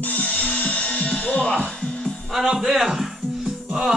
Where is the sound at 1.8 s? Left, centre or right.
Centre.